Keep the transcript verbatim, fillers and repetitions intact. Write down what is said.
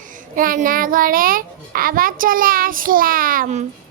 রান্নাঘরে আবার চলে আসলাম।